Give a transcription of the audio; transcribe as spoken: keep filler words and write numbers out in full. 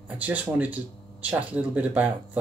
I just wanted to chat a little bit about